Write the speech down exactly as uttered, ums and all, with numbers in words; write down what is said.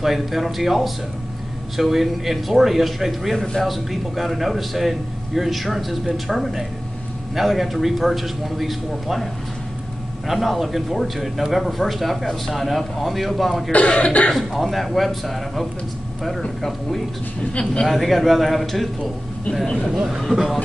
Pay the penalty also. So in, in Florida yesterday, three hundred thousand people got a notice saying your insurance has been terminated. Now they have to repurchase one of these four plans. And I'm not looking forward to it. November first, I've got to sign up on the Obamacare changes on that website. I'm hoping it's better in a couple weeks. But I think I'd rather have a tooth pulled than go on.